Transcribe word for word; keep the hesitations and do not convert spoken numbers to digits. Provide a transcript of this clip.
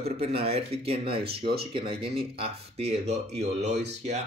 Έπρεπε να έρθει και να ισιώσει και να γίνει αυτή εδώ η ολόισια.